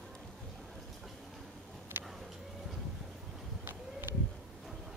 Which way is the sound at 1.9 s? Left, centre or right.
Right.